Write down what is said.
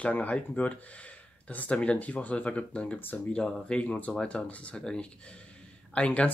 Lange halten wird, dass es dann wieder einen Tiefausläufer gibt und dann gibt es dann wieder Regen und so weiter. Und das ist halt eigentlich ein ganz